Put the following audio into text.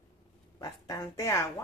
Bastante agua.